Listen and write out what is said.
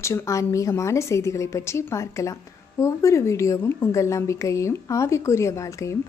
மற்றும் ஆன்மீகமான செய்திகளை பற்றி பார்க்கலாம். ஒவ்வொரு வீடியோவும் உங்கள் நம்பிக்கையையும் ஆவிக்குரிய வாழ்க்கையும்.